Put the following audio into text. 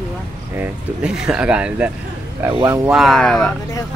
Tup le nga ga le, kai wan wa ra ba.